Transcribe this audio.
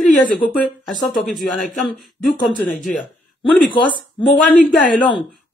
3 years ago pé I stopped talking to you and I come to Nigeria. Mo ní because mo wá nígbà yẹn lọ́hùn.